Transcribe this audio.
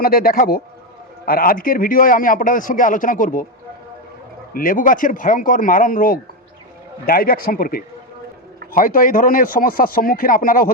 আপনাদের দেখাবো। আর আজকের ভিডিওয় আমি আপনাদের সঙ্গে আলোচনা করব লেবু গাছের ভয়ঙ্কর মারণ রোগ ডাইব্যাক সম্পর্কে। হয়তো এই ধরনের সমস্যার সম্মুখীন আপনারাও।